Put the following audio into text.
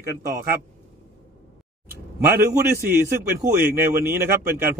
กันต่อครับ มาถึงคู่ที่ 4 ซึ่งเป็นคู่เอกในวันนี้นะครับเป็นการ